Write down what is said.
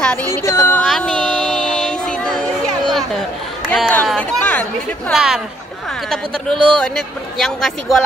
Hari ini ketemu Ani Sidu. Ya, di depan, di depan. Bentar, kita putar dulu. Ini yang ngasih gua.